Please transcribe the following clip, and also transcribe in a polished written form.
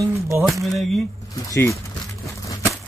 बहुत मिलेगी। जी।